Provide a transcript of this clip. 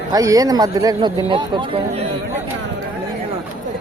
ఏంది మధ్యలో నువ్వు దీన్ని ఎత్తుకొచ్చుకొని?